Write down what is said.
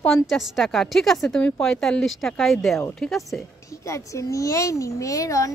50 টাকা। ঠিক আছে, তুমি 45 টাকায় দাও, ঠিক আছে? ঠিক আছে, নিয়েই নি মেয়ের।